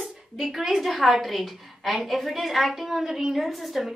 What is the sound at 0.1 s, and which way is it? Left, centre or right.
A woman's voice, centre.